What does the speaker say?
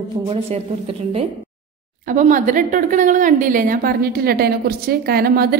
ഉപ്പും കൂടെ ചേർത്ത് കൊടുത്തിട്ടുണ്ട്. അപ്പോൾ മധുരം ഇട്ട് കൊടുക്കണ നിങ്ങൾ കണ്ടില്ലേ, ഞാൻ പറഞ്ഞിട്ടില്ല കേട്ടോ അതിനെക്കുറിച്ച്. കാരണം മധുരം